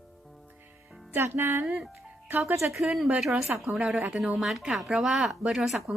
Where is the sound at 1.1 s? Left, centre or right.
Right.